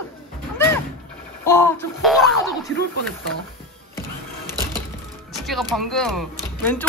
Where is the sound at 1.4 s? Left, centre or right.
Centre.